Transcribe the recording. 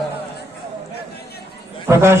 Prakash.